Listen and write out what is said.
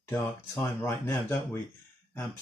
dark time right now, don't we? And